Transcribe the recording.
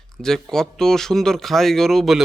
যে কত সুন্দর খাই গরু বলে।